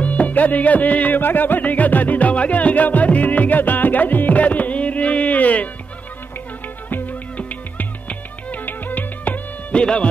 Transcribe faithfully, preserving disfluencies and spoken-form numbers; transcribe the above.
గరి గరి మగ మరి గ దని ద మగ గ మరి రి గ ద గరి గరి రి. ని ద.